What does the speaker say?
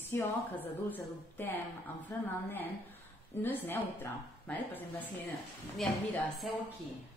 Que els adults adoptem enfront al nen no és neutra. Vale? Per exemple, si diem: "Mira, seu aquí."